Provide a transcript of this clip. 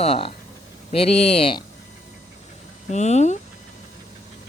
메리. 응?